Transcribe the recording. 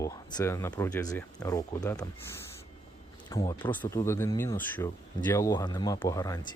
Це на протязі року. Да, там. От, просто тут один мінус, що діалога нема по гарантії.